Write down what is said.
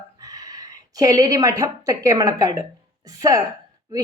Cheleri Madom, Thekke Manacaud. Sir.